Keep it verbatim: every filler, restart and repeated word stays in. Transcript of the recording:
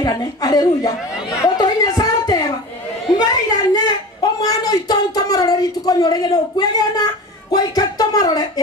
Haleluya. Otoinya Nyasaye oteba mbairane omwana oito ntomorore rituko nyorege nokwegena goika tomorore.